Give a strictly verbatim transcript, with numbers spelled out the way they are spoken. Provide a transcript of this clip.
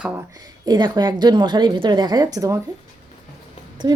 খাওয়া। এই দেখো একজন মশারির ভেতরে দেখা যাচ্ছে তোমাকে? তুমি।